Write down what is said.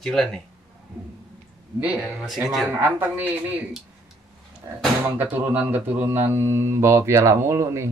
Kecilan nih. Ini Yang masih kecil. emang Anteng nih, ini memang keturunan-keturunan bawa piala mulu nih.